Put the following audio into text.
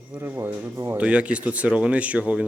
Вириває, вибиває. То якість тут сировини, з чого він.